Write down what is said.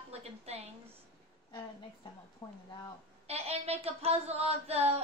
Looking things. Next time I'll point it out. And make a puzzle of the.